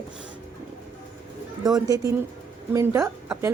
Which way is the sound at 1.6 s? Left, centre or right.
Centre.